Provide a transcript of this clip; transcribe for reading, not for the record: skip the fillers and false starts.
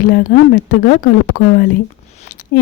ఇలాగా మెత్తగా కలుపుకోవాలి.